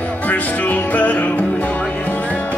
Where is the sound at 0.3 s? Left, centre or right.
Left.